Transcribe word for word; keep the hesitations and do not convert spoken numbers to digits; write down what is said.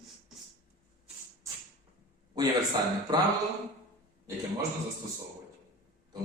Універсальне правило, яке можна застосовувати.